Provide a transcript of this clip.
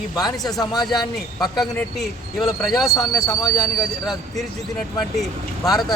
ఈ బానిస సమాజాన్ని పక్కకు నెట్టి ఇవాళ ప్రజాస్వామ్య సమాజాన్ని తీర్చిదిద్దినటువంటి భారత.